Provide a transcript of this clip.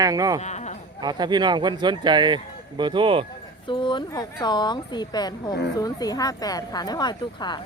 างเนาะ เอาถ้าพี่น้องคนสนใจเบอร์โทร 0624860458 ค่ะในห้อยตุกค่ะ